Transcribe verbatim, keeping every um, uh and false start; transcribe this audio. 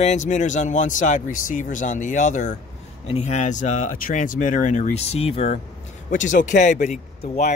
Transmitters on one side, receivers on the other, and he has uh, a transmitter and a receiver, which is okay, but he, the wire.